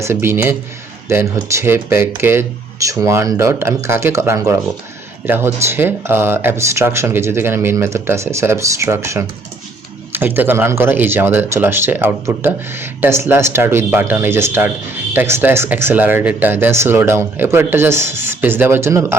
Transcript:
আছে বিনে, দেন হচ্ছে package one dot, আমি কাকে রান করাবো, এটা হচ্ছে অ্যাবস্ট্রাকশনকে, যেহেতু এখানে মেইন মেথডটা আছে, সো অ্যাবস্ট্রাকশন। এটা এখন রান করা, এই যে আমাদের চলে আসছে আউটপুটটা, Tesla start with button, এই যে স্টার্ট, টেসলা অ্যাক্সেলারেটেডটা, দেন স্লো ডাউন। এরপর একটা জাস্ট স্পেস দেওয়ার জন্য।